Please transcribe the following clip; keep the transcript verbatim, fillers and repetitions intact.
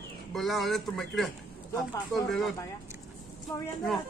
Volado de esto me crea. Todo el de Moviendo. No.